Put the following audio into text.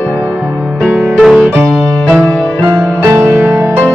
(no speech)